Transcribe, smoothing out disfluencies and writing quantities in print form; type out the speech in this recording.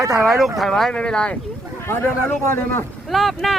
ถ่ายไว้ลูกถ่ายไว้ไม่เป็นไร มาเดินมาลูกมาเดินมา รอบหน้า